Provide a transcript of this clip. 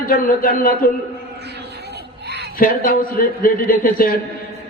জন্য জান্নাতুল ফেরদাউস রেডি রেখেছেন।